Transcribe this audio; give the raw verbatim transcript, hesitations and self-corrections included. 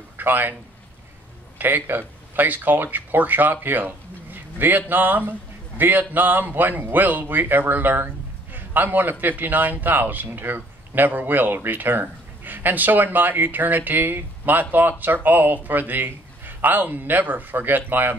Try and take a place called Pork Chop Hill. Vietnam, Vietnam, when will we ever learn? I'm one of fifty-nine thousand who never will return. And so in my eternity, my thoughts are all for thee. I'll never forget my